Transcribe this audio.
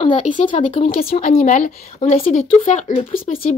On a essayé de faire des communications animales. On a essayé de tout faire le plus possible.